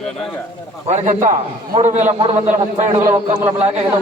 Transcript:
వారి జత 3330 అడుగుల 1 అంగుళం లాగా.